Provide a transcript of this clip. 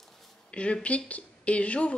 Je pique et j'ouvre.